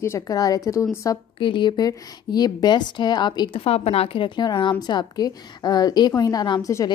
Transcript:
चक्कर आ रहे थे, तो उन सब के लिए फिर ये बेस्ट है। आप एक दफ़ा आप बना के रख लें और आराम से आपके एक महीना आराम से चले।